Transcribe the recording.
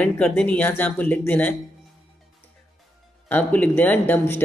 कर देनी, यहाँ से आपको लिख देना है, आपको लिख देना है डंप।